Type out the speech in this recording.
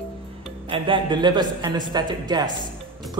And that delivers anesthetic gas.